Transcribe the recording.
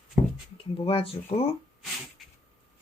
이렇게 모아주고.